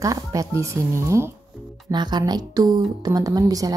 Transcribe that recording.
Karpet di sini. Nah, karena itu teman-teman bisa lihat.